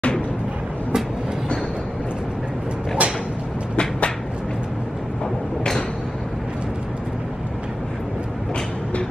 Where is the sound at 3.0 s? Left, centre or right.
Right.